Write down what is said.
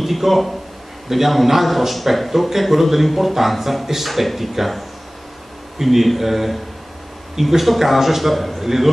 Mitico vediamo un altro aspetto che è quello dell'importanza estetica. Quindi in questo caso le